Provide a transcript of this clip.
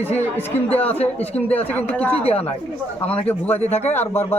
Scheme দেওয়া আছে, scheme দেওয়া আছে, কিন্তু কিছুই দেওয়া নাই। আমাদেরকে ভোগাতে থাকে আর বারবার।